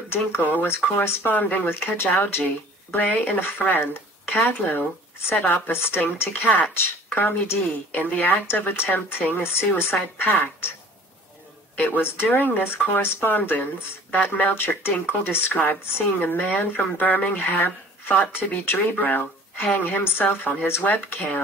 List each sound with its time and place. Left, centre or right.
0.1 s speech: left
3.0 s speech: left
11.7 s speech: left